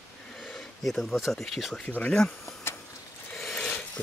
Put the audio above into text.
Где-то в 20-х числах февраля.